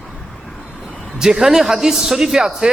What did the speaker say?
যেখানে হাদিস শরীফে আছে।